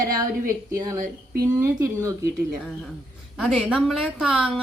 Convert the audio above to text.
ആ ഒരു വ്യക്തി എന്ന് പറഞ്ഞാൽ പിന്നെ തിരിഞ്ഞു നോക്കിയിട്ടില്ല. അതെ, നമ്മളെ താങ്ങാൻ.